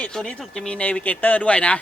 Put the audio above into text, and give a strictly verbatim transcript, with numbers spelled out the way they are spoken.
ตัวนี้ถูกจะมี navigator ด้วยนะ